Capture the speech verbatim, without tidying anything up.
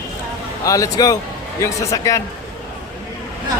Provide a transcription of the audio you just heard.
Ah, let's go. Yung sasakyan.